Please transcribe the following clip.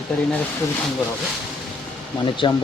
এটার ইনার খুবই সুন্দর হবে, মানে।